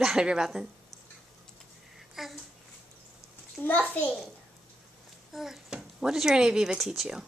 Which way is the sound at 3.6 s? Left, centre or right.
Left.